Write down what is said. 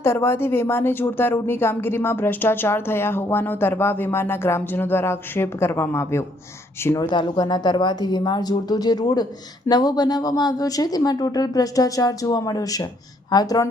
તરવાથી વેમારને જોડતા રોડની કામગીરીમાં ભ્રષ્ટાચાર થયા હોવાનો તરવા વેમારના ગ્રામજનો દ્વારા આક્ષેપ કરવામાં આવ્યો. શિનોર તાલુકાના તરવાથી વેમાર જોડતો જે રોડ નવો બનાવવામાં આવ્યો છે, તેમાં ટોટલ ભ્રષ્ટાચાર જોવા મળ્યો છે. હાલ ત્રણ